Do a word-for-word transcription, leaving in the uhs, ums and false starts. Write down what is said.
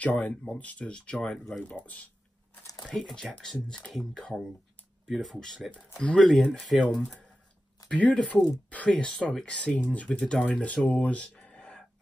Giant monsters, giant robots. Peter Jackson's King Kong. Beautiful slip. Brilliant film. Beautiful prehistoric scenes with the dinosaurs.